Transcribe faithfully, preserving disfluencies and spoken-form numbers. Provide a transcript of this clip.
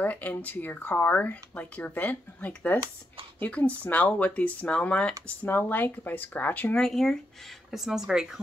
It into your car, like your vent, like this. You can smell what these smell, smell like by scratching right here. It smells very clean.